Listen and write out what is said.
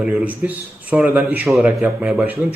Biz. Sonradan iş olarak yapmaya başladım.